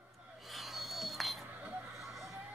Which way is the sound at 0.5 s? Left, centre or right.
Centre.